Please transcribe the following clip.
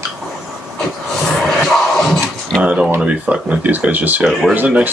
I don't want to be fucking with these guys just yet. Where's the next